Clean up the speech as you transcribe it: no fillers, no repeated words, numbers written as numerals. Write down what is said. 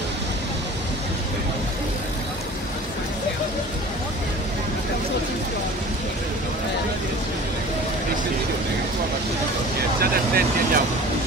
State attenti agli autobus.